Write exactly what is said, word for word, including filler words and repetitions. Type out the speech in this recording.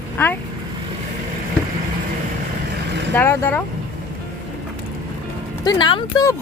আয়, দাঁড়াও দাঁড়াও, তুই নাম তো।